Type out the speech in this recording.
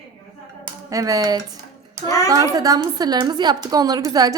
Evet. Dans eden mısırlarımızı yaptık. Onları güzelce